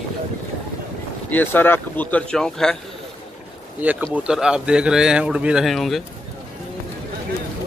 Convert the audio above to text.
ये सारा कबूतर चौक है। ये कबूतर आप देख रहे हैं, उड़ भी रहे होंगे।